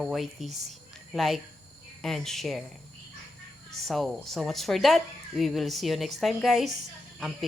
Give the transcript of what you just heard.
YTC. Like and share. So much for that. We will see you next time, guys. Amping.